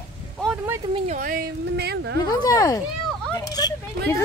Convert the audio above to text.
Ô, mấy tụi mình nhỏ me me đó. Me tub ntxawg.